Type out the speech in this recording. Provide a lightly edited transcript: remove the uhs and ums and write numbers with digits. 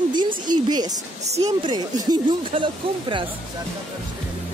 Deals y ves, siempre, y nunca los compras.